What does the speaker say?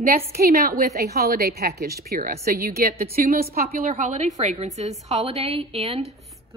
Nest came out with a holiday packaged Pura. So you get the two most popular holiday fragrances, Holiday and